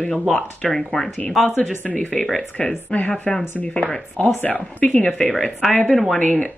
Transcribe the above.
Doing a lot during quarantine. Also just some new favorites, because I have found some new favorites. Also, speaking of favorites, I have been wanting